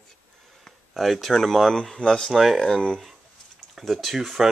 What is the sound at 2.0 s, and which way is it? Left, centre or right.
Speech, left.